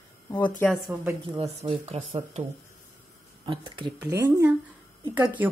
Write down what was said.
Вот я освободила свою красоту от крепления. И как ее